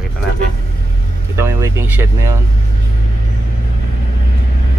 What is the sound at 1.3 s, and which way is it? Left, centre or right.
Speech, centre.